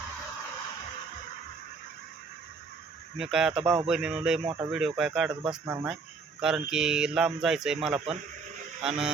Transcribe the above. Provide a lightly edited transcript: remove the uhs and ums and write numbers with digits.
मी काय आता भाऊ बहिणीनं लय मोठा व्हिडिओ काय काढत बसणार नाही, कारण की लांब जायचं आहे मला पण. आणि.